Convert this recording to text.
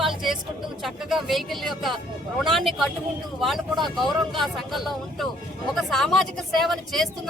చేసుకుంటూ చక్కగా వెహికల్ యొక్క రుణాన్ని కట్టుకుంటూ వాళ్ళు కూడా గౌరవంగా సంఘంలో ఉంటూ ఒక సామాజిక సేవను చేస్తున్న.